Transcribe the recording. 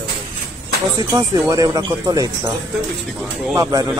Quasi quasi vorrei una cotoletta. Vabbè, non.